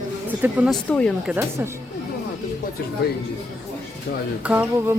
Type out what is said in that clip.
Це типу настоянки, да, Саш? Ну, да, ти ж бачиш Бейліс. Каві. Кавове.